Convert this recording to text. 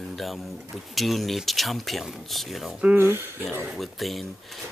And we do need champions, you know, within.